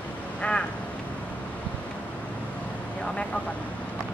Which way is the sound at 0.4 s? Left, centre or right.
Centre.